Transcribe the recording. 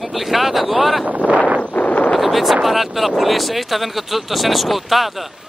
Complicada agora. Acabei de ser parado pela polícia aí, tá vendo que eu tô sendo escoltada?